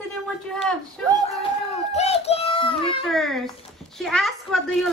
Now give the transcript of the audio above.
To them what you have. Show, show, show. Thank you. Glitters. She asked, what do you